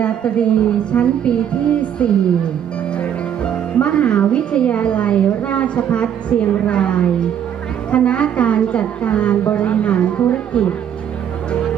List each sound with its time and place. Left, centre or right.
0.0 s speech: left